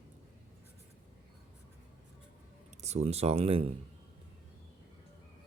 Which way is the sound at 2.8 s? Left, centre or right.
Right.